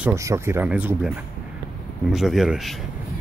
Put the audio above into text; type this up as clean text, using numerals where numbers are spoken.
Šokirana, izgubljena. Ne možeš da vjeruješ.